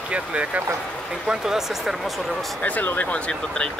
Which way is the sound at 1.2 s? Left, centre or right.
Centre.